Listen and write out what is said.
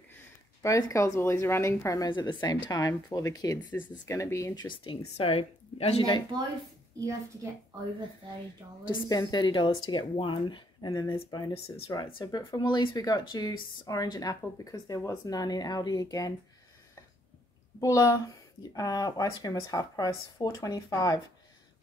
Both Coles Woolies running promos at the same time for the kids. This is going to be interesting. So, as you know, both, you have to get over $30. To spend $30 to get one, and then there's bonuses, right? So, but from Woolies we got juice, orange and apple, because there was none in Aldi again. Bulla ice cream was half price, $4.25.